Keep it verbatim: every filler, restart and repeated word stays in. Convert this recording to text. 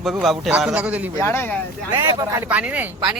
बघू बाबू ठेवा. नाही, पण खाली पाणी नाही, पाणी.